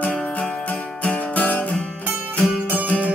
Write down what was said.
(no speech)